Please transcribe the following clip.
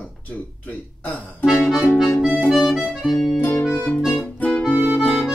2, 3, ah.